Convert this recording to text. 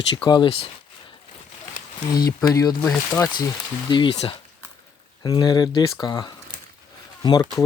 Дочекались її період вегетації. Дивіться, не редиска, а морква.